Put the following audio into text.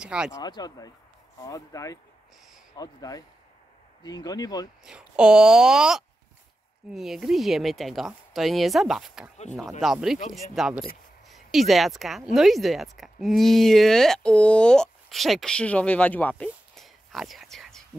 Chodź. Chodź, oddaj. Oddaj. Oddaj. Dingo, nie wolno. O! Nie gryziemy tego. To nie zabawka. No, dobry pies, dobry. Idź do Jacka. No idź do Jacka. Nie, o! Przekrzyżowywać łapy. Chodź, chodź, chodź.